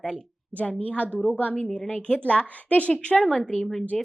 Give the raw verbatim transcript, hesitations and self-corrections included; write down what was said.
आली. ज्यांनी हा दुरोगामी निर्णय घेतला ते शिक्षण मंत्री म्हणजे.